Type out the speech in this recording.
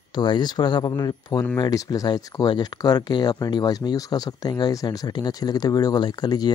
तो गाइस इस प्रकार से आप अपने फ़ोन में डिस्प्ले साइज़ को एडजस्ट करके अपने डिवाइस में यूज़ कर सकते हैं guys. And setting अच्छी लगी तो वीडियो को लाइक कर लीजिए।